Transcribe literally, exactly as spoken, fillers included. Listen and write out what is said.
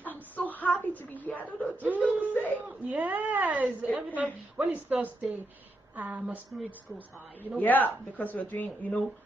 I'm so happy to be here. I don't know. Do you feel the same? Yes. Every time when it's Thursday, uh, my spirit goes high. You know. Yeah, because we're doing, you know,